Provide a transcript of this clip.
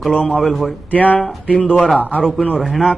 મોકલવામાં આવેલ હોય, ત્યાં ટીમ દ્વારા આરોપીનો રહેણાંક.